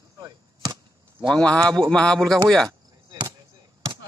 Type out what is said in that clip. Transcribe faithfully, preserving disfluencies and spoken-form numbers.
Mukhang mahabol, mahabol ka, kuya.